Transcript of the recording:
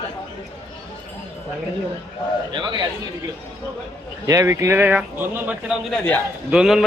या विकलेल्या का? दोन दोन बच्चे लावून दिल्या द्या. दोन दोन.